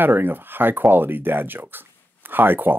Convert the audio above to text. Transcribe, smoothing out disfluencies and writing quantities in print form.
Of high-quality dad jokes. High quality.